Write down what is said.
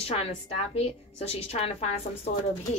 Trying to stop it. So she's trying to find some sort of hit.